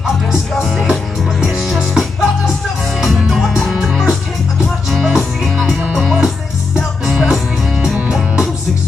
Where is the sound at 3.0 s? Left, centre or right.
Centre.